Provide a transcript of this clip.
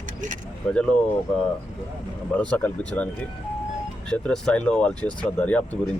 ప్రజల్లో ఒక భరోసా కల్పించడానికి క్షేత్రస్థాయిలో వాళ్ళు చేస్తున్న దర్యాప్తు గురించి.